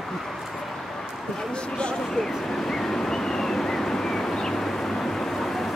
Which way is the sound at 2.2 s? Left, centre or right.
Centre.